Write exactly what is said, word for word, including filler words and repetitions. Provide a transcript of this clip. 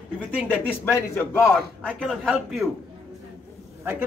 If you think that this man is your God, I cannot help you. I cannot.